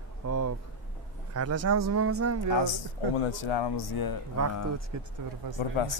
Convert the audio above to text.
Xo'p. Xayrlashamizmi bo'lmasam? Aziz obunachilarimizga vaqt o'tib ketdi birpas. Birpas.